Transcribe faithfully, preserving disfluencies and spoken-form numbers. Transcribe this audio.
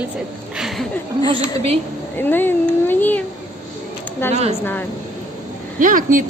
Може, тобі? Ну, мені навіть не знаю. Як ні?